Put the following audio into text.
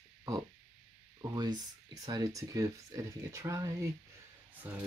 But always excited to give anything a try. So.